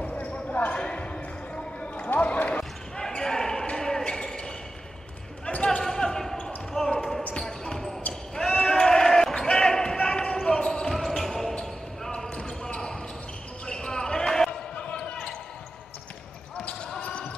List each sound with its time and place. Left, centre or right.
0.0 s basketball bounce: left
0.7 s a sound: left
2.1 s basketball bounce: left
3.2 s basketball bounce: centre
5.5 s basketball bounce: left
5.8 s basketball bounce: centre
10.9 s basketball bounce: centre
12.4 s basketball bounce: centre
14.8 s basketball bounce: left
17.0 s basketball bounce: left